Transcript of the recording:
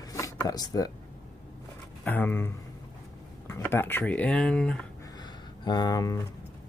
That's the battery in.